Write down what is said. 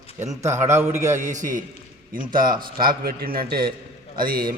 ఎంత హడావుడిగా చేసి ఇంత స్టాక్ పెట్టిండంటే అది.